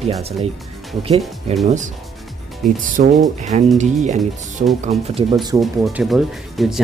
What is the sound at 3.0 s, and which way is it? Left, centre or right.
Speech, right.